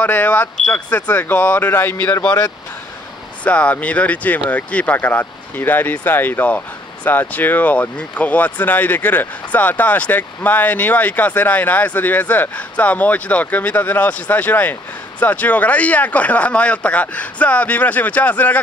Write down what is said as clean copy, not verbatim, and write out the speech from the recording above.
れは直接ゴールライン、緑ボール。さあ緑チーム、キーパーから左サイド、さあ中央にここはつないでくる。さあターンして前には行かせない、ナイスディフェンス。さあもう一度組み立て直し、最終ライン。さあ中央から、いやこれは迷ったか。さあビブラチームチャンスなのか。